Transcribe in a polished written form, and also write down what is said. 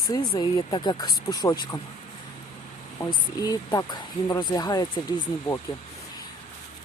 Сизий, так як з пушочком. Ось, і так він розлягається в різні боки.